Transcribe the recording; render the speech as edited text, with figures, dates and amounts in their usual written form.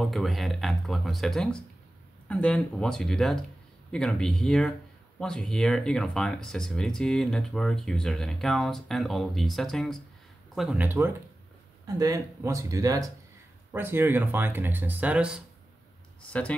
Go ahead and click on settings. And then once you do that, you're gonna be here. Once you're here, you're gonna find accessibility, network, users and accounts, and all of these settings. Click on network. And then once you do that, right here, you're gonna find connection status, settings.